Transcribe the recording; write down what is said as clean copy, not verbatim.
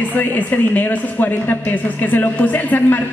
Ese dinero, esos 40 pesos que se lo puse al San Martín.